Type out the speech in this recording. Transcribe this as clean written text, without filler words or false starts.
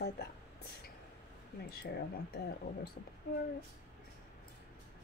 Like that. Make sure I want that over support.